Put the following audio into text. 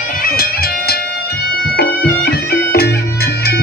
(no speech)